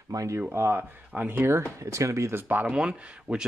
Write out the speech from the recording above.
Mind you, on here, it's going to be this bottom one, which